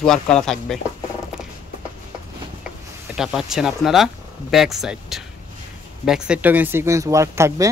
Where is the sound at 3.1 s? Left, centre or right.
Centre.